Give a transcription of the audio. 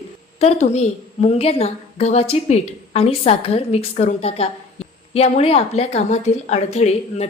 तर तुम्ही मुंग्यांना गव्हाचे पीठ आणि साखर मिक्स करून टाका. यामुळे आपल्या कामातील अडथळे.